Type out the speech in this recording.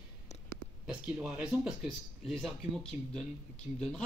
Parce qu'il aura raison, parce que les arguments qu'il me donnera.